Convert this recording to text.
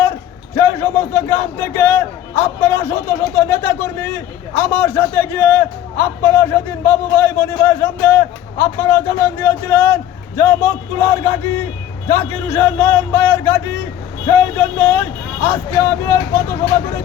সেই সমস্ত গ্রাম থেকে আপনারা শত শত নেতাকর্মী আমার সাথে গিয়ে আপনারা সেদিন বাবু ভাই মণি ভাইয়ের সামনে আপনারা জানান দিয়েছিলেন যে মকতুলার ঘাঁটি জাকির হোসেন নয়ন ভাইয়ের ঘাঁটি। সেই জন্যই আজকে আমি এই পথসভা করে।